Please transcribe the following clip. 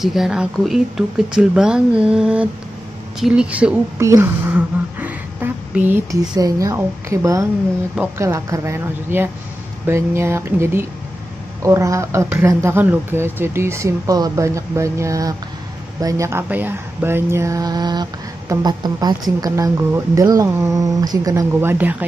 Majikan aku itu kecil banget, cilik seupil, tapi desainnya oke banget, oke lah, keren. Maksudnya banyak, jadi ora berantakan loh guys. Jadi simple, banyak-banyak, banyak apa ya, banyak tempat-tempat sing kena nggo ndeleng, sing kena nggo wadah.